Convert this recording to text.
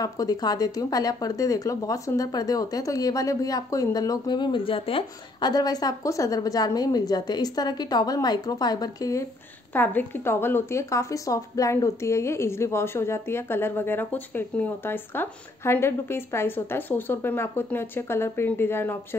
आपको दिखा देती हूँ। पहले आप पर्दे देख लो, बहुत सुंदर पर्दे होते हैं। तो ये वाले भी आपको इंदरलोक में भी मिल जाते हैं, अदरवाइज आपको सदर बाजार में ही मिल जाते हैं। इस तरह की towel micro fibre के ये फैब्रिक की टॉवल होती है, काफ़ी सॉफ्ट ब्लैंड होती है, ये ईजिली वॉश हो जाती है, कलर वगैरह कुछ फेड नहीं होता इसका। 100 रुपीज़ प्राइस होता है। 100-100 रुपये में आपको इतने अच्छे colour print design option.